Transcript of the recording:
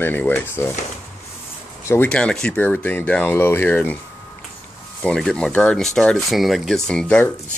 Anyway, so we kind of keep everything down low here, and going to get my garden started soon as I get some dirt.